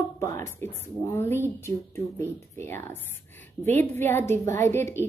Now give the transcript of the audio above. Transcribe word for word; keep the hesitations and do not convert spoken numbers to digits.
Parts, it's only due to Ved Vyas. Ved Vyas divided it.